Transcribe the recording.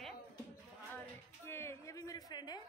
और ये भी मेरे फ्रेंड है।